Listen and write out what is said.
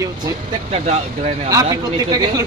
প্রত্যেকটা ড্রেনে আমরা